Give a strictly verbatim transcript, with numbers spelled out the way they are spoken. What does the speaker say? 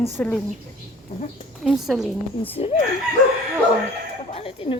Insulin. Insulin. Insulin. Oo. Paano tinu-